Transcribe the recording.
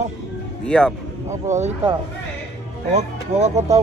Diablo. No, pero ahí está. Me voy a cortar.